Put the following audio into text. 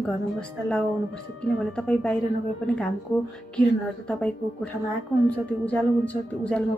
घरमा बस्दा लगाउनुपर्छ, किनभने तपाईँ बाहिर नगए पनि घामको किरणहरू त तपाईँको कोठामा आएको हुन्छ, त्यो उज्यालो हुन्छ, त्यो उज्यालोमा।